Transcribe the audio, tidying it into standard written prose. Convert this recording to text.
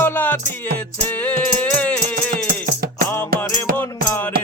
দিয়েছে। আমার মন কারে।